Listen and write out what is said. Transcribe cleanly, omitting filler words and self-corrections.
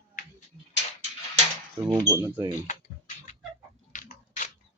Tumubo na to eh.